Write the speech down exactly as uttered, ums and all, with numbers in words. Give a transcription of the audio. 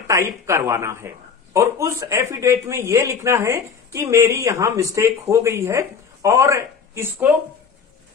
Type करवाना है और उस एफिडेविट में यह लिखना है कि मेरी यहां मिस्टेक हो गई है और इसको।